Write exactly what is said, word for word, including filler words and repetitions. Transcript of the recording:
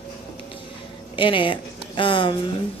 in it. Um,